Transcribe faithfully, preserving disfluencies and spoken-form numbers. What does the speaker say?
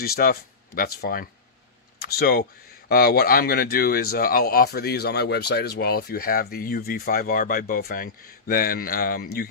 Stuff, that's fine. So uh, what I'm gonna do is uh, I'll offer these on my website as well. If you have the U V five R by Baofeng, then um, you